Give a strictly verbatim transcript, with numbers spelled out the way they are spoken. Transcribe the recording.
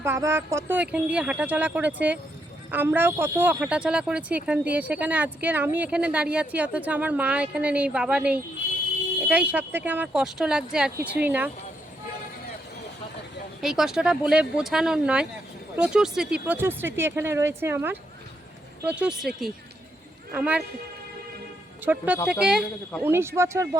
বাবা কত এখান দিয়ে হাঁটাচলা করেছে, আমরাও কত হাঁটাচলা করেছি এখান দিয়ে। সেখানে আজকের আমি এখানে দাঁড়িয়ে আছি, অথচ আমার মা এখানে নেই, বাবা নেই। এটাই সব থেকে আমার কষ্ট লাগছে, আর কিছুই না। এই কষ্টটা বলে বোঝানোর নয়। প্রচুর স্মৃতি, প্রচুর স্মৃতি এখানে রয়েছে আমার, প্রচুর স্মৃতি। আমার ছোট্ট থেকে উনিশ বছর।